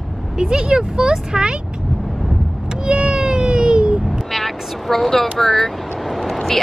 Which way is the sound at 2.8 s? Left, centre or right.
Right.